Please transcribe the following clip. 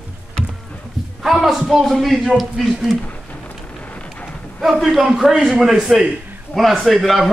How am I supposed to lead these people? They'll think I'm crazy when I say that I've